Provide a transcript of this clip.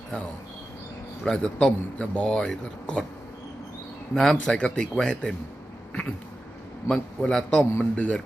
อ้าว เวลาจะต้มจะ boil ก็กด น้ำใส่กระติกไว้ให้เต็ม มันเวลาต้มมันเดือด